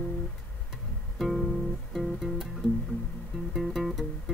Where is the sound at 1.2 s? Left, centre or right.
Centre.